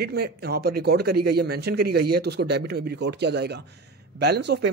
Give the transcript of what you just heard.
में यहाँ पर रिकॉर्ड करी गई है, मेंशन करी गई है, तो उसको डेबिट में भी रिकॉर्ड किया जाएगा। Balance of payment.